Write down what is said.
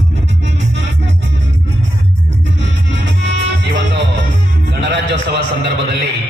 ಈ ಒಂದು ಗಣರಾಜ್ಯೋತ್ಸವ ಸಂದರ್ಭದಲ್ಲಿ.